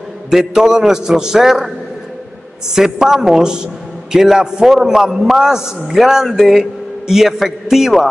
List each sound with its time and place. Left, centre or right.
0.3 s a man's voice: centre
2.7 s a man's voice: centre